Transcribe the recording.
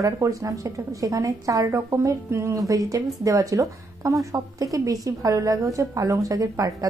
Order করেছিলাম সেখানে 4 রকমের ভেজিটেবলস দেওয়া ছিল। তো আমার সব থেকে বেশি ভালো লাগে হচ্ছে পালং শাকের পার্টটা।